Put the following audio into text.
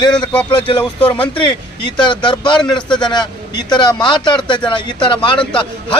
ಏನಂದ್ರೆ ಕೊಪ್ಪಳ ಜಿಲ್ಲಾ ಉಸ್ತುವಾರಿ ಮಂತ್ರಿ ಈ ಥರ ದರ್ಬಾರ್ ನಡೆಸ್ತಾ ಇದ್ದಾನೆ, ಈ ಥರ ಮಾತಾಡ್ತಾ ಇದ್ದಾನೆ, ಈ ಥರ ಮಾಡಂತ.